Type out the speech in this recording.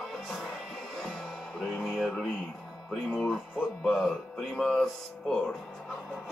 Premier League, primul fotbal, Prima Sport.